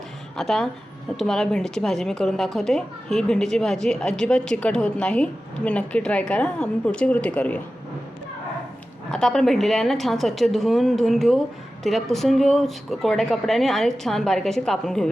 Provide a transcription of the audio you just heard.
आता तुम्हाला भेंडीची भाजी मी करून दाखवते. ही भेंडीची भाजी अजिबात चिकट होत नाही, तुम्ही नक्की ट्राय करा. आपण पुढची कृती करूया. आता आपण भेंडीला ना छान स्वच्छ धुवून घेऊ, तिला पुसून घेऊ कोरड्या कपड्याने आणि छान बारीक अशी कापून घेऊ.